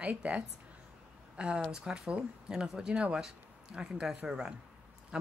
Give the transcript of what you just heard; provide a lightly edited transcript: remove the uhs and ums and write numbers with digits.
I ate that. I was quite full, and I thought, you know what, I can go for a run. I'm